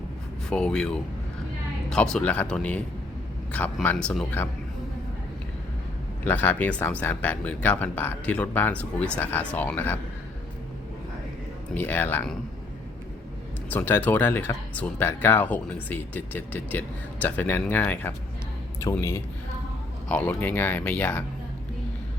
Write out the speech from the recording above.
4 wheel ท็อปสุดแล้วครับตัวนี้ ขับมันสนุกครับ ราคาเพียง 389,000 บาท ที่รถบ้านสุขุมวิทสาขา 2 นะครับ มีแอร์หลัง สนใจโทรได้เลยครับ 0896147777 จัดไฟแนนซ์ง่ายครับ ช่วงนี้ออกรถง่ายๆ ไม่ยาก